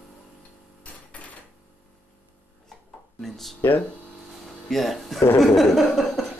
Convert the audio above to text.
Yeah? Yeah.